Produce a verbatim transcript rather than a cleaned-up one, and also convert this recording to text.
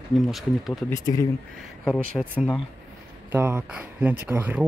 Немножко не тот, а двести гривен. Хорошая цена. Так, гляньте-ка, огромный.